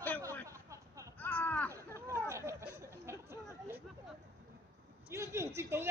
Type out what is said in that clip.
啊！點解邊度接到啫？